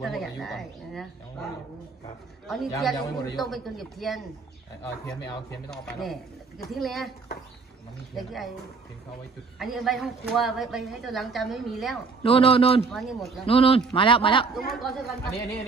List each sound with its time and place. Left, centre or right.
0.0 s a woman's voice: centre
2.4 s a woman's voice: centre
5.7 s a woman's voice: centre
8.2 s a woman's voice: centre
9.6 s a woman's voice: centre
12.2 s a man's voice: left
12.9 s a woman's voice: centre
13.5 s a man's voice: left
14.7 s a woman's voice: centre
15.2 s speech: centre